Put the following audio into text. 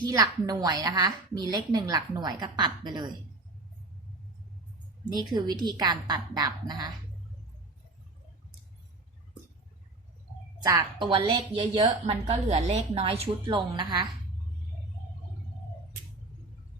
ที่หลักหน่วยนะคะ มีเลขหนึ่งหลักหน่วยก็ตัดไปเลย นี่คือวิธีการตัดดับนะคะ จากตัวเลขเยอะๆ มันก็เหลือเลขน้อยชุดลงนะคะ